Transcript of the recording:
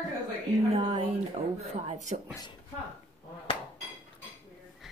9:05. So. Huh. Wow.